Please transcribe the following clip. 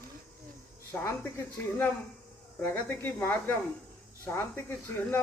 శాంతికి చిహ్నం, ప్రగతికి మార్గం, శాంతికి చిహ్నం.